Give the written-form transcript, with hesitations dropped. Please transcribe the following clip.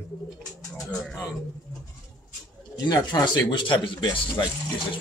You're not trying to say which type is the best. It's like it's just.